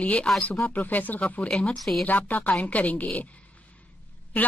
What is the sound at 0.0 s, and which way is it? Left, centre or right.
Speech, left.